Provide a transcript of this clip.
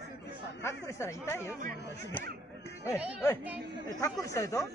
タックルしたら痛いよ、自分たちが。はい、はい。タックルしたいと。